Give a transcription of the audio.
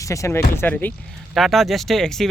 Registration vehicle sir ఇది. Tata Zest XE.